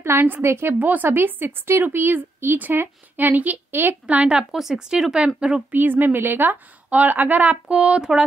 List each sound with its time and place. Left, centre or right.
0.0 s a woman's voice: right
0.7 s a woman's voice: right
4.2 s speech: centre
5.8 s a woman's voice: right; by 8.2 s centre